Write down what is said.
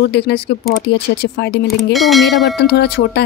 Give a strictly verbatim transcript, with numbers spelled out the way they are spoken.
देखना, इसके बहुत ही अच्छे अच्छे फायदे मिलेंगे। तो मेरा बर्तन थोड़ा छोटा।